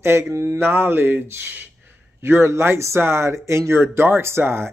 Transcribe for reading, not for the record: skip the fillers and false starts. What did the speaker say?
Acknowledge your light side and your dark side.